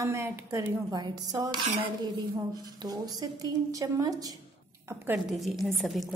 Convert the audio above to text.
मैं ऐड कर रही हूँ वाइट सॉस, मैं ले रही हूँ 2 से 3 चम्मच। अब कर दीजिए इन सभी को।